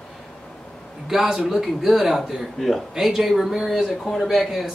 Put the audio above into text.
You guys are looking good out there. Yeah. A.J. Ramirez at cornerback has